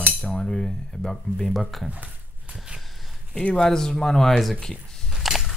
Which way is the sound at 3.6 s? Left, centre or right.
Centre.